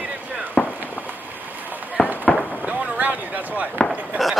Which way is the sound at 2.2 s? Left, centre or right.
Left.